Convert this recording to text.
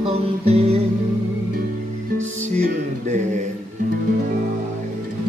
Không tên xin để lại.